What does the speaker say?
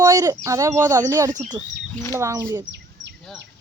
போயிரு, அதே போதும், அதுலேயே அடிச்சுட்ரு, உள்ள வாங்க முடியாது.